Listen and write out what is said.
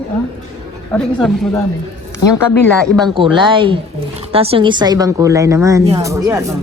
Ah, ano yung isa mas madami? Yung kabila, ibang kulay. Tapos yung isa, ibang kulay naman. Oh, yan.